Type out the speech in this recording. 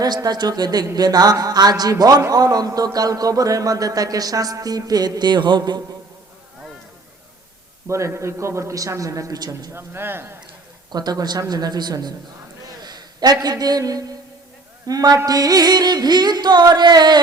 ফেরেশতা চোখে দেখবে না, আজীবন অনন্তকাল কবরের মধ্যে তাকে শাস্তি পেতে হবে। বলেন, ওই কবর কি সামনে না পিছনে? কতক্ষণ সামনে না পিছনে? একদিন মাটির ভিতরে।